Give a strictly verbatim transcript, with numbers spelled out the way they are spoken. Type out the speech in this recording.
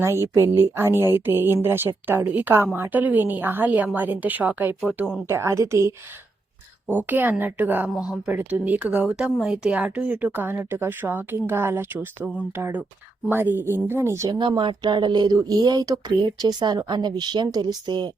ఈ పెళ్ళి అని అయితే ఇంద్ర చెప్తాడు. ఇక ఆ మాటలు విని అహల్య మరింత షాక్ అయిపోతూ ఉంటే అదితి ఓకే అన్నట్టుగా మొహం పెడుతుంది. ఇక గౌతమ్ అయితే అటు ఇటు కానట్టుగా షాకింగ్గా అలా చూస్తూ ఉంటాడు. మరి ఇంద్ర నిజంగా మాట్లాడలేదు, ఏఐతో క్రియేట్ చేశాను అన్న విషయం తెలిస్తే.